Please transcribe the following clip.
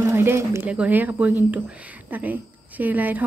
নহয় দেই, বেলেগৰহে কাপোৰ কিন্তু। তাকে চিলাই।